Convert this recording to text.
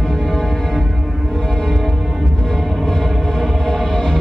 (no speech)